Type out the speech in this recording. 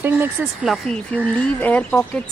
Potting mix is fluffy. If you leave air pockets